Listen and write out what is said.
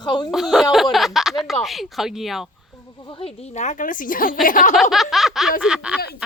เขาเหี่ยวบ่นั่นแม่นบอก เขาเหี่ยว โอ้ยดีนะกำลังสิยังไม่เอาเดี๋ยวสิเหี่ยวอีก.